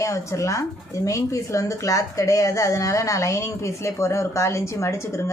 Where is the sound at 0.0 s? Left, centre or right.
Left.